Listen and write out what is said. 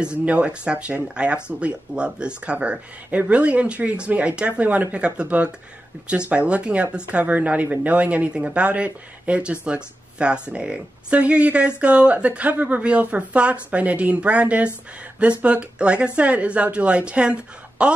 Is no exception. I absolutely love this cover. It really intrigues me. I definitely want to pick up the book just by looking at this cover, not even knowing anything about it. It just looks fascinating. So here you guys go, the cover reveal for Fox by Nadine Brandes. This book, like I said, is out July 10th. All